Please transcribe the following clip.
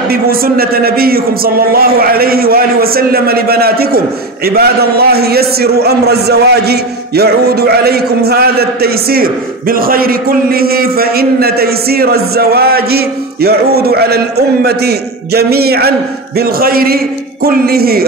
حببوا سنة نبيكم صلى الله عليه وآله وسلم لبناتكم. عباد الله، يسروا أمر الزواج، يعود عليكم هذا التيسير بالخير كله، فإن تيسير الزواج يعود على الأمة جميعا بالخير كله.